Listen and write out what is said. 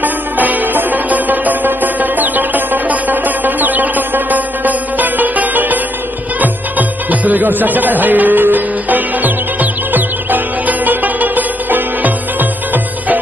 (no speech)